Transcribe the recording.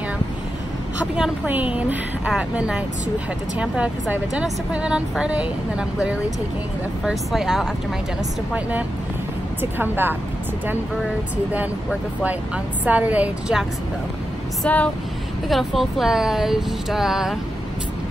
Am hopping on a plane at midnight to head to Tampa because I have a dentist appointment on Friday, and then I'm literally taking the first flight out after my dentist appointment to come back to Denver to then work a flight on Saturday to Jacksonville. So we got a full-fledged